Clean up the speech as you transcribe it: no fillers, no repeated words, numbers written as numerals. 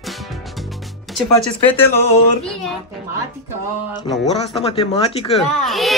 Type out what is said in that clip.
Ce faceți, fetelor? Bine. Matematică. La ora asta matematică? Da.